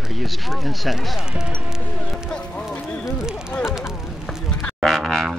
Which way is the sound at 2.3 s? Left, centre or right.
Centre.